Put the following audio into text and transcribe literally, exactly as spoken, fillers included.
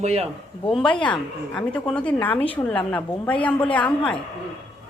বোম্বাই আম। বোম্বাই আম? আমি তো কোনোদিন নামই শুনলাম না, বোম্বাই আম বলে আম হয়?